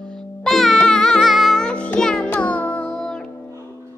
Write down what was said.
Paz y amor.